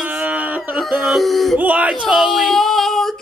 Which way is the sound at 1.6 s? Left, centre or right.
Right.